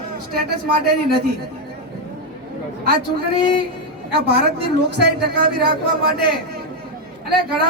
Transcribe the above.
Status માટેની નથી. આ ચૂંટણી આ ભારતની લોકશાહી ટકાવી રાખવા માટે અને ઘણા.